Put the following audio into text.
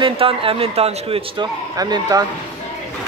Emlyn tan, emlyn tan shkruaj çto. Emlyn tan.